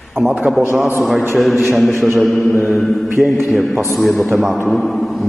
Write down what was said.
A Matka Boża, słuchajcie, dzisiaj myślę, że pięknie pasuje do tematu.